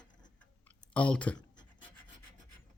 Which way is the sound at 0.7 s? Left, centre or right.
Centre.